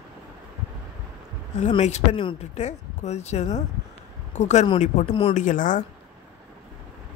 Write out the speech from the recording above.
நல்லா மிக்ஸ் பண்ணி விட்டுட்டு கொதித்ததும் குக்கர் மூடி போட்டு மூடிக்கலாம்.